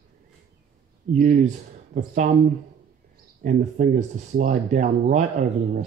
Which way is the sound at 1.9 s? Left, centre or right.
Right.